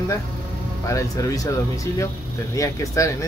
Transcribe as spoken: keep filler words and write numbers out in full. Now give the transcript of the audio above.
Para el servicio a domicilio tendría que estar en